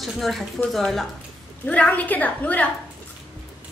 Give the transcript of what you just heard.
شوف نورة حتفوز ولا لا. نورة عاملة كده، نورة.